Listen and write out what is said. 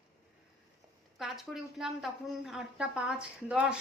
কাজ করে উঠলাম তখন 8টা 5-10।